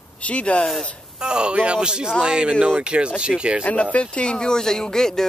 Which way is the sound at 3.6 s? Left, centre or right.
Left.